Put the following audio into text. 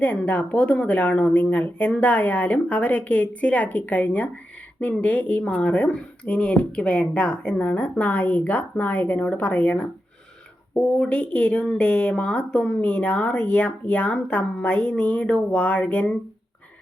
ഇതെന്താ പൊതുമുതലാണോ നിങ്ങൾ? എന്തായാലും അവരൊക്കെ എച്ചിലാക്കി കഴിഞ്ഞ നിന്റെ ഈ മാറ് ഇനി എനിക്ക് വേണ്ട എന്നാണ് നായിക നായകനോട് പറയണം. ഊടി ഇരുന്തേമാ തുമ്മിനാർ യാം തമ്മൈ നീടുവാഴ്കൻ.